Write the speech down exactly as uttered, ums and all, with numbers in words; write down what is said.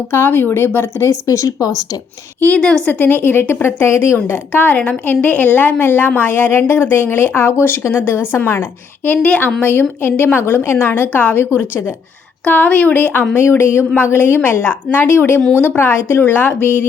കാവ്യയുടെ birthday special post. ഈ ദിവസത്തിന് ഇരട്ടി പ്രത്യേകതയുണ്ട്. കാരണം എന്റെ എല്ലാമെല്ലാമായ രണ്ട് ഹൃദയങ്ങളെ ആഘോഷിക്കുന്ന ദിവസമാണ്. എന്റെ അമ്മയും എന്റെ മകളും എന്നാണ് കാവ്യ കുറിച്ചത്. കാവ്യയുടെ അമ്മയെയും മകളെയുമല്ല, നടിയുടെ മൂന്ന് പ്രായത്തിലുള്ള.